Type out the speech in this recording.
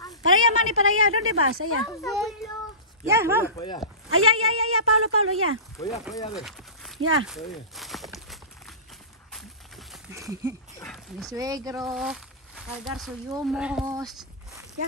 Para allá, Manny, para allá. ¿Dónde vas? Allá. Ya, vamos. Allá, allá, allá, allá, Pablo, Pablo, ya. Ya. Mi suegro, cargar sus yumos. Ya.